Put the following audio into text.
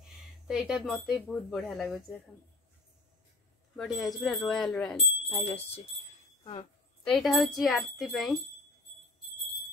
ତ ଏଇଟା ମୋତେ ବହୁତ ବଢ଼ିଆ ଲାଗୁଛି। ଦେଖନ୍ତୁ, ବଢ଼ିଆ ହେଇଛି, ପୁରା royal royal vibe ଆସୁଛି। ହଁ, ତ ଏଇଟା ହେଉଛି ଆରତି ପାଇଁ।